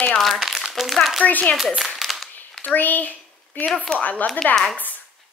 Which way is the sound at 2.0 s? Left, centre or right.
Centre.